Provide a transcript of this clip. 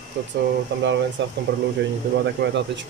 To, co tam dal Venca v tom prodloužení, to byla taková ta tečka.